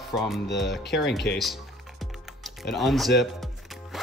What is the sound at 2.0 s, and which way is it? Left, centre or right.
Music, centre.